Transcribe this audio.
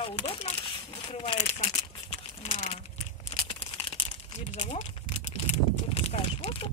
Удобно, закрывается на зип-замок, выпускаешь воздух.